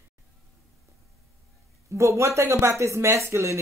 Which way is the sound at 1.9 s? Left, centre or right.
Right.